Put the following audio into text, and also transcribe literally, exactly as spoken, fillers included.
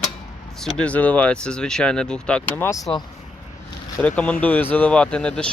Сюди заливається звичайне двохтактне масло. Рекомендую заливати не дешеве.